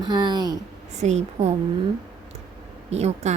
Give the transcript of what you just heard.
ให้สีผม มีโอกาส